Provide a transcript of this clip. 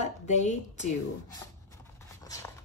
They do.